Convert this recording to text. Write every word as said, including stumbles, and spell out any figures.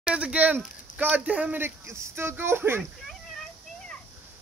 It is again! God damn it, it's still going!